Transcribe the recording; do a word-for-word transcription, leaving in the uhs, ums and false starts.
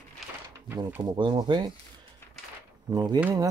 Bueno, como podemos ver, nos vienen